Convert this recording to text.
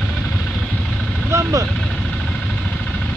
Buradan mı?